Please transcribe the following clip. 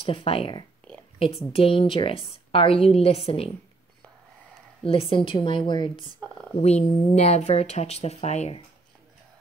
The fire. It's dangerous. Are you listening? Listen to my words. We never touch the fire.